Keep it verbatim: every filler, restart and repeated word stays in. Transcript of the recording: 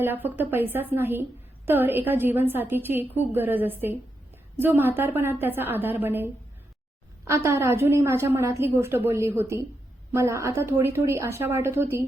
फक्त पैसाच नाही, तर एका जीवनसाथीची खूप गरज असते, जो म्हातारपणात त्याचा आधार बनेल. आता राजूने माझ्या मनातली गोष्ट बोलली होती. मला आता थोडी थोडी आशा वाटत होती.